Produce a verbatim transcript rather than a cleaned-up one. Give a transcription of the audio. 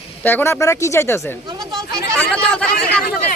তো এখন আপনারা কি চাইতেছেন? আমরা জল।